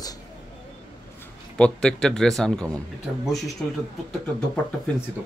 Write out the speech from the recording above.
প্রত্যেকটা dress uncommon. এটা বৈশিষ্ট্য, এটা প্রত্যেকটা দোপাট্টা ফেন্সি।